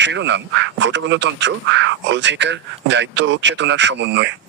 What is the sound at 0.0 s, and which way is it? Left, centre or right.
Speech, right.